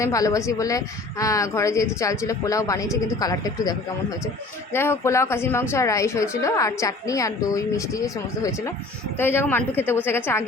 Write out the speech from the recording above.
আমি ভালোবাসি বলে ঘরে যেহেতু চাল ছিল পোলাও বানিয়েছি, কিন্তু কালারটা একটু দেখো কেমন হয়েছে। যাই হোক, পোলাও, খাসির মাংস আর রাইস হয়েছিল, আর চাটনি আর দই মিষ্টি এই সমস্ত হয়েছিল। তো এই দেখো মান্টু খেতে বসে গেছে আগে।